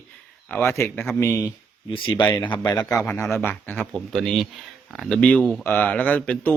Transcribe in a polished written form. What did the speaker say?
วาเทคนะครับมีอยู่ 4 ใบนะครับ ใบละ 9,500 บาทนะครับผมตัวนี้ W แล้วก็เป็นตู้